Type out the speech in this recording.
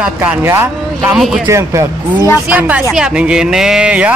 Kan ya. Kamu kerja yang bagus. Siap, Pak, siap. Ning kene ya.